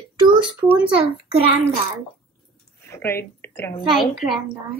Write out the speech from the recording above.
2 spoons of gram dal. Fried gram dal. Fried gram dal.